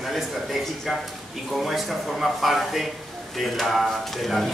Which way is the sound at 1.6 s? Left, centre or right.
Centre.